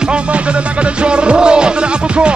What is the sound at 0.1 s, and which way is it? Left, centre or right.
Music, right.